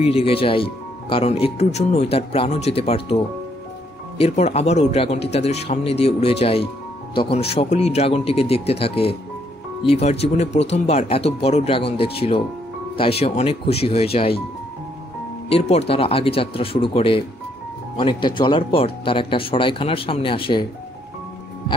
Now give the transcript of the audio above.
রেগে যায়, কারণ একটুর জন্যই তার প্রাণও যেতে পারত। এরপর আবারও ড্রাগনটি তাদের সামনে দিয়ে উড়ে যায়। তখন সকলেই ড্রাগনটিকে দেখতে থাকে। লিভার জীবনে প্রথমবার এত বড় ড্রাগন দেখছিল, তাই সে অনেক খুশি হয়ে যায়। এরপর তারা আগে যাত্রা শুরু করে। অনেকটা চলার পর তারা একটা সরাইখানার সামনে আসে।